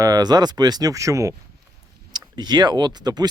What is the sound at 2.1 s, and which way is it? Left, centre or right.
Speech, right.